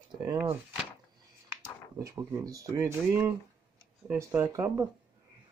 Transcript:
Tá aí, ó. Notebook destruído aí. Esse acaba.